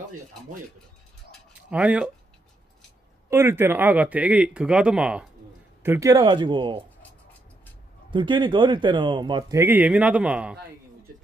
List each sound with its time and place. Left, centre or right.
1.7 s speech: centre
3.3 s speech: centre
8.1 s speech: centre